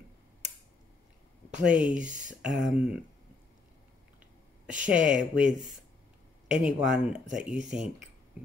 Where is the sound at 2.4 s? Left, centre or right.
Centre.